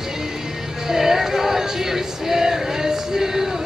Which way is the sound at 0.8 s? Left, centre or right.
Centre.